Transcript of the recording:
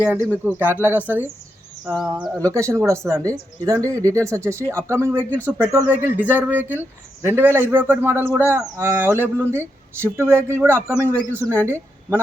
చేయండి, మీకు క్యాటలాగ్ వస్తుంది, లొకేషన్ కూడా వస్తుందండి. ఇదండి డీటెయిల్స్ వచ్చేసి. Upcoming vehicles, petrol vehicle, Dzire vehicle 2021 model కూడా అవైలబుల్ ఉంది. స్విఫ్ట్ వెహికల్ కూడా అప్కమింగ్ వెహికల్స్ ఉన్నాయండి. మన.